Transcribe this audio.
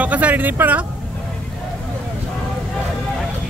ఒకసారి ఇటు తిప్పరా.